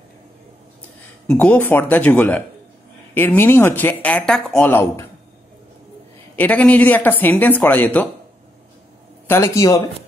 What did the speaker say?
Go for the jugular, এর meaning হচ্ছে attack all out. এটাকে নিয়ে যদি একটা সেন্টেন্স করা যেত তাহলে কি হবে?